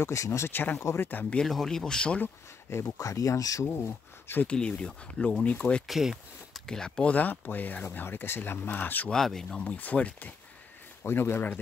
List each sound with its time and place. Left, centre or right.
0.0 s speech: left
0.5 s speech: left
1.4 s speech: centre
1.9 s speech: centre
2.7 s speech: left
4.5 s speech: left
5.9 s speech: centre
6.6 s speech: centre
7.1 s speech: left
9.1 s speech: centre
9.6 s speech: left
11.1 s speech: left